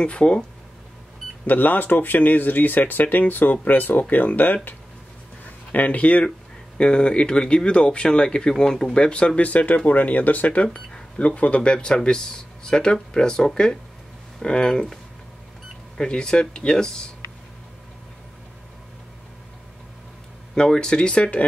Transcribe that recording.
For the last option is reset settings, so press OK on that, and here it will give you the option like if you want to web service setup or any other setup. Look for the web service setup, press OK and reset, yes. Now it's reset.